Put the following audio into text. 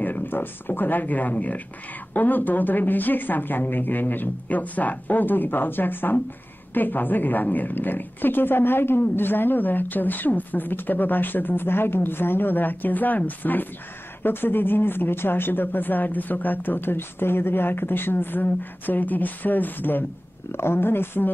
Doğrusu. O kadar güvenmiyorum. Onu doldurabileceksem kendime güvenirim. Yoksa olduğu gibi alacaksam pek fazla güvenmiyorum demektir. Peki efendim, her gün düzenli olarak çalışır mısınız? Bir kitaba başladığınızda her gün düzenli olarak yazar mısınız? Hayır. Yoksa dediğiniz gibi çarşıda, pazarda, sokakta, otobüste ya da bir arkadaşınızın söylediği bir sözle ondan esinlenerek